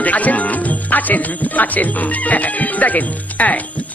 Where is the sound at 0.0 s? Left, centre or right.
Left.